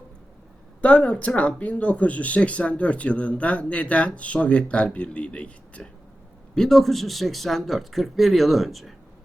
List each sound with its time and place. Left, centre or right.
0.8 s speech: left
6.5 s speech: centre